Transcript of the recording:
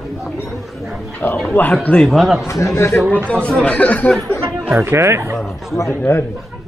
واحد طليب أنا. Okay. هذه.